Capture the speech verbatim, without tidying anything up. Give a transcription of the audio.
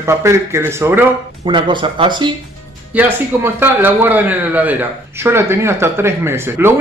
Papel que le sobró, una cosa así. Y así como está, la guardan en la heladera. Yo la tenía hasta tres meses. Lo